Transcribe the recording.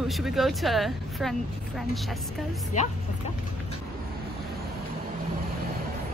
Should we go to Francesca's? Yeah, let's go.